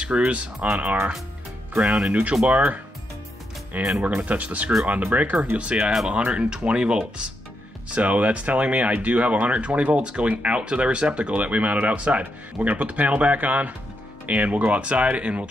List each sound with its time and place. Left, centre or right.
0.2 s speech: right
4.0 s speech: right